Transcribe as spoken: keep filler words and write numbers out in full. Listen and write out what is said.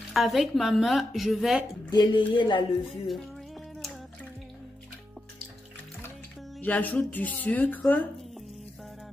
Avec ma main, je vais délayer la levure. J'ajoute du sucre.